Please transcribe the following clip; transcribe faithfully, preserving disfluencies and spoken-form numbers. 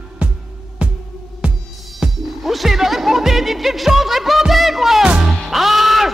Poussez, mais répondez, dites quelque chose, répondez, quoi. Ah!